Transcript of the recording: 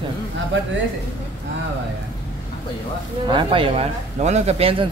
Ah, aparte de ese. Ah, vaya. Ah, para llevar. Ah, para llevar. Lo bueno que piensan.